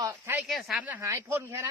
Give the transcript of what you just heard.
ใช้แค่สามสหายพ่นแค่นั้น